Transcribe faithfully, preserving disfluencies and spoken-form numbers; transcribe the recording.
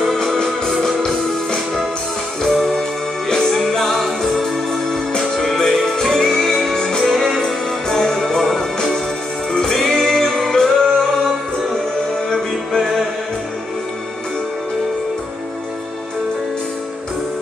It's enough to make kings and vagabonds believe the very best.